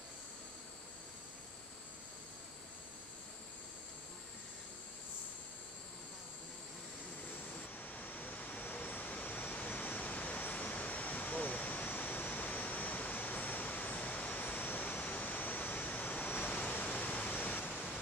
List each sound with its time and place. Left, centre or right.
7.8 s waterfall: left
17.2 s waves: left